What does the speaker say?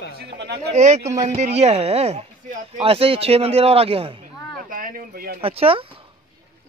एक मंदिर यह है, ऐसे ही 6 मंदिर और आगे हैं। अच्छा।